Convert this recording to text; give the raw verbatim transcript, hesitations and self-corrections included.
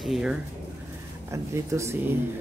Here. Andito si